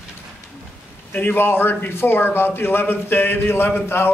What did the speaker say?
And you've all heard before about the 11th day, the 11th hour.